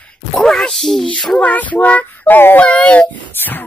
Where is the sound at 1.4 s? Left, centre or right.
Centre.